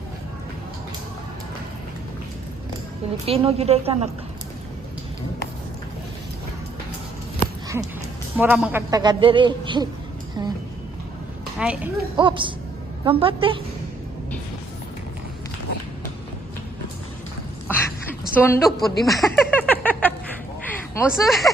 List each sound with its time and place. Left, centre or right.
3.2 s speech: centre
8.4 s speech: centre
11.6 s speech: centre
12.1 s speech: centre
17.7 s chuckle: centre
20.7 s speech: centre